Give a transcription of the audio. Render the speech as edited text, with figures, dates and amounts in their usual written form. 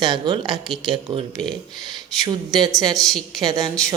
ছাগল আকিকা করবে। শুদ্ধাচার শিক্ষাদান।